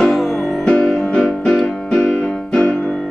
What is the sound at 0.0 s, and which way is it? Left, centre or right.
Music, centre.